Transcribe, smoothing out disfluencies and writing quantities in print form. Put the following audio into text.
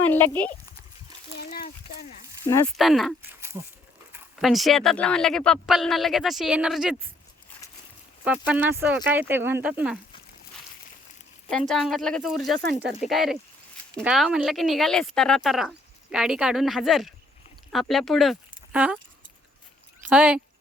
म्हणलं की नसतं ना, पण शेतातलं म्हणलं की पप्पांना लगेच अशी एनर्जीच. पप्पांना असं काय ते म्हणतात ना, त्यांच्या अंगात लगेच ऊर्जा संचारते. काय रे, गाव म्हणलं की निघालेस तरा तरा, गाडी काढून हजर आपल्या पुढं. हा होय.